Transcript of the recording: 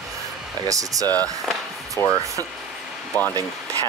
I guess it's for bonding.